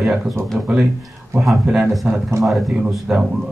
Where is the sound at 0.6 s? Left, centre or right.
Centre.